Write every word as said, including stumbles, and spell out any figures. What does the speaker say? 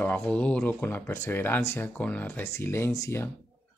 Trabajo duro, con la perseverancia, con la resiliencia.